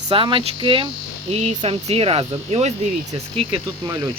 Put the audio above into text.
Самочки і самці разом. І ось дивіться, скільки тут мальочків.